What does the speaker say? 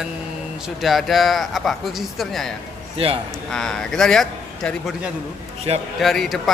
Dan sudah ada apa? Quick shifternya ya. Ya. Nah, kita lihat dari bodinya dulu. Siap. Dari depan.